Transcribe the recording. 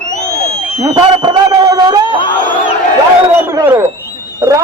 ఈసారి ప్రధాని అయ్యేవారు రాహుల్ గాంధీ గారు.